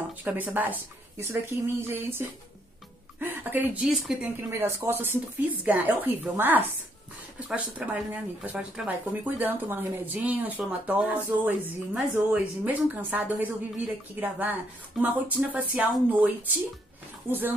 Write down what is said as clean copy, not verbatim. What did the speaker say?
De cabeça baixa. Isso daqui em mim, gente. Aquele disco que tem aqui no meio das costas, eu sinto fisgar. É horrível, mas faz parte do trabalho, né, amiga? Faz parte do trabalho. Tô me cuidando, tomando remedinho, anti-inflamatório. Mas hoje, mesmo cansada, eu resolvi vir aqui gravar uma rotina facial noite, usando